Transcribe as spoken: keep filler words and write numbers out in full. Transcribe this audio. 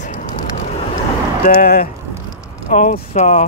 The also.